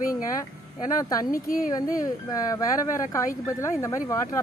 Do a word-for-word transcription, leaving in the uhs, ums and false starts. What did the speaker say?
ஏன்னா தண்ணிக்கு வந்து வேற வேற காய்க்கு பதிலாக இந்த மாதிரி வாட்டர்.